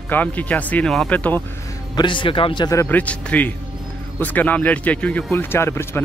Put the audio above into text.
काम की क्या सीन है वहाँ पे। तो ब्रिज का काम चल रहा है, ब्रिज 3 उसका नाम लेट किया क्योंकि कुल 4 ब्रिज।